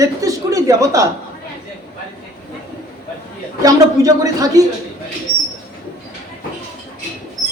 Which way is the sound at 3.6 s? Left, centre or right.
Centre.